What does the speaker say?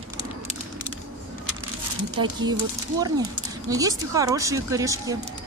Вот такие вот корни. Но есть и хорошие корешки.